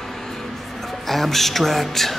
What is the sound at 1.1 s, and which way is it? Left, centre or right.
Speech, centre.